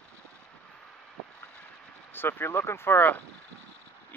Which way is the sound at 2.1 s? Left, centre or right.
Left.